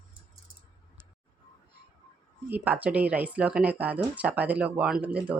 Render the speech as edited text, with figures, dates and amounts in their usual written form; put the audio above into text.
ఈ పచ్చడి రైస్లోకనే కాదు, చపాతీలోకి బాగుంటుంది.